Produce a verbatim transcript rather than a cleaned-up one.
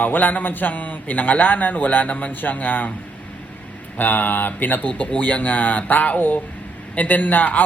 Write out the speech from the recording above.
Wala naman siyang pinangalanan, wala naman siyang ah, ah, pinatutukuyang ah, tao. And then uh,